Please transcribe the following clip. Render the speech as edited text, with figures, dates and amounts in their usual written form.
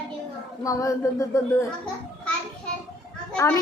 মামা। আমি।